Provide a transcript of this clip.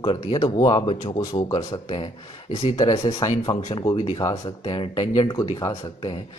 करती है, तो वो आप बच्चों को शो कर सकते हैं। इसी तरह से साइन फंक्शन को भी दिखा सकते हैं, टेंजेंट को दिखा सकते हैं।